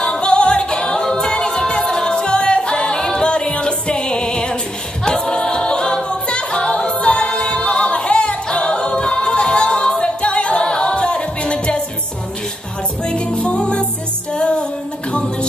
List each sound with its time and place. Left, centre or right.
0.0 s a capella: left
5.5 s choir: left
6.0 s a capella: left
13.0 s music: left